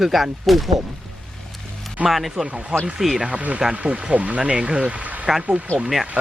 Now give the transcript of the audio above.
คือการปลูกผม มาในส่วนของข้อที่4นะครับคือการปลูกผมนั่นเองคือการปลูกผมเนี่ย